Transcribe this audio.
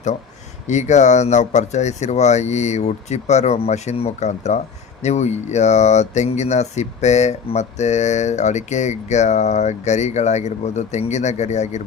ಈಗ ನಾವು ಪರಿಚಯಿಸಿರುವ ಈ wood chipper machine ಮುಖಾಂತರ ನೀವು ತೆಂಗಿನ ಸಿಪ್ಪೆ ಮತ್ತು ಅಡಿಕೆ ಗರಿಗಳಾಗಿರ್ಬೋದು, ತೆಂಗಿನ ಗರಿ ಆಗಿರ್ಬೋದು.